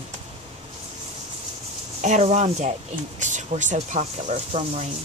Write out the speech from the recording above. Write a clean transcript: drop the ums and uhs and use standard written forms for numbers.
Adirondack inks were so popular from Rain.